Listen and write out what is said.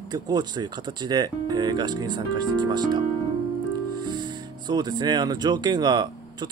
ドコーチという形で、合宿に参加してきました。そうですね、条件がちょっと